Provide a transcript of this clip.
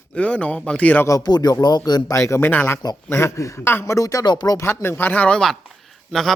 เออเนาะบางทีเราก็พูดหยอกล้อเกินไปก็ไม่น่ารักหรอกนะฮะ อ่ะมาดูเจ้าดอกโปรพัท1,500 วัตต์นะครับ